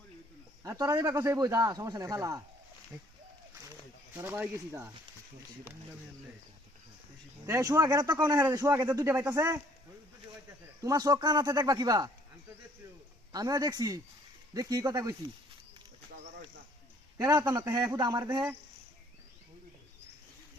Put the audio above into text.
আর তোরা যাবা কসে বই দা, সমস্যা নেই, ফালা। তোরা বাই গেছি দা। তে শুয়া গেলে তো কোন হেরে শুয়া গেতে দুইটা বাইতাছে। তোমার চোখ কান আছে, দেখবা কিবা। আমিও দেখছি, দেখি কথা কইছি। তেরা হতাম না, হ্যাঁ, ফুদা আমার দেহে।